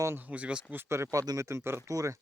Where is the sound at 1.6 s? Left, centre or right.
Right.